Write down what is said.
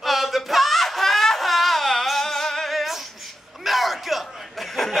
Of the pie! America!